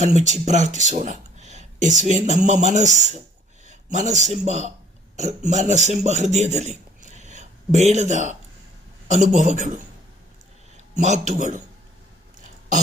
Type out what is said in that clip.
ಕಣ್ಮುಚ್ಚಿ ಪ್ರಾರ್ಥಿಸೋಣ. ಯೇಸುವೆ, ನಮ್ಮ ಮನಸ್ಸೆಂಬ ಹೃದಯದಲ್ಲಿ ಬೇಡದ ಅನುಭವಗಳು, ಮಾತುಗಳು.